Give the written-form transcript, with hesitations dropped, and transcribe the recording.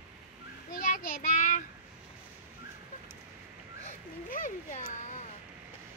不要嘴巴。你看着。